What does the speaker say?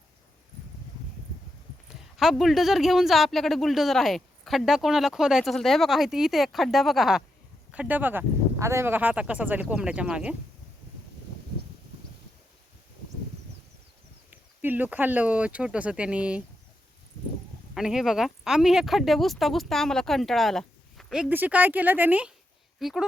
हा बुलडोजर घेऊन जा, आपल्याकडे बुलडोजर आहे. खड्डा कोणाला खोदायचा असेल तर हे बघा, इथे इथे एक खड्डा बघा, हा खड्डा बघा. आता हे बघा, हा आता कसा झाले कोंबड्याच्या मागे. पिल्लू खाल्लं हो छोटंसं त्यांनी. आणि हे बघा, आम्ही हे खड्डे बुसता बुसता आम्हाला कंटाळा आला. एक दिवशी काय केलं त्यांनी इकडून.